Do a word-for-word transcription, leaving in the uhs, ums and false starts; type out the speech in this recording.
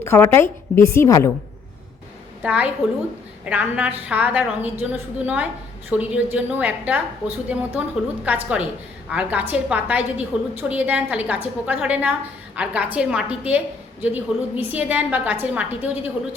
খাওয়াটাই বেশি ভালো। তাই হলুদ রান্নার স্বাদ আর রঙের জন্য শুধু নয়, শরীরের জন্য একটা ওষুধের মতন হলুদ কাজ করে। আর গাছের পাতায় যদি হলুদ ছড়িয়ে দেন তাহলে গাছে পোকা ধরে না। আর গাছের মাটিতে যদি হলুদ মিশিয়ে দেন বা গাছের মাটিতেও যদি হলুদ।